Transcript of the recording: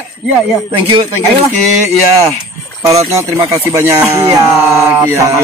Iya. Thank you, Rizky. Iya. Pak Ratna, terima kasih banyak. Iya. Iya.